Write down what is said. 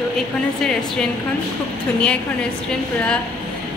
এইখন হৈছে ৰেষ্টুৰেণ্টখন, খুব ধুনীয়া এখন ৰেষ্টুৰেণ্ট, পূৰা।